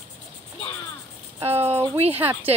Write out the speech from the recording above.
Oh, we have to